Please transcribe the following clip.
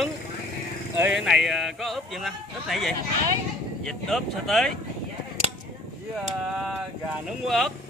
Ê, cái này có ướp gì không ta? Ướp này gì? Vịt ướp sa tế với gà nướng muối ớt.